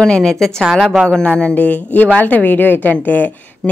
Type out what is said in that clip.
నేనైతే చాలా బాగున్నానండి. ఇవాళ వీడియో ఏంటంటే,